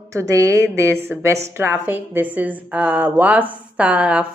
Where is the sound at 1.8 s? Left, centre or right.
Right.